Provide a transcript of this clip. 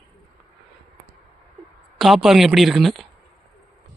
காப்பாருங்க எப்படி இருக்குன்னு.